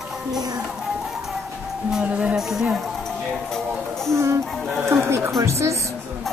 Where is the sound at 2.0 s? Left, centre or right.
Centre.